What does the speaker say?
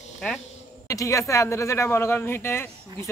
হ্যাঁ ঠিক আছে, আপনারা যেটা মনে করেন সেটা।